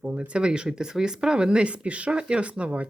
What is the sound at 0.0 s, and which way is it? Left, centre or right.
Speech, centre.